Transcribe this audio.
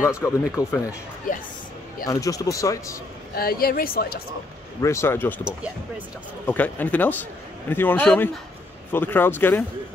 That's got the nickel finish. Yes. Yeah. And adjustable sights? Yeah, rear sight adjustable. Rear sight adjustable. Yeah, rear's adjustable. Okay, anything else? Anything you want to show me before the crowds get in?